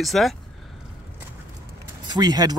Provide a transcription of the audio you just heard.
It's there. Three head.